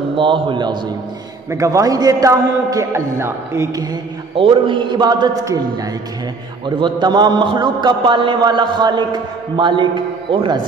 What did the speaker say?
अल्लाहुल अज़ीम। मैं गवाही देता हूँ कि अल्लाह एक है और वही इबादत के लायक है और वो तमाम मखलूक का पालने वाला खालिक, मालिक और।